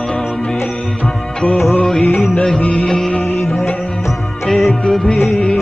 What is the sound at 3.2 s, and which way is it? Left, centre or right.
Music, left.